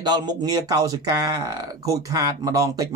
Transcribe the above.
ដល់មុខងារកោសិកាខូចខាតម្ដងតិច។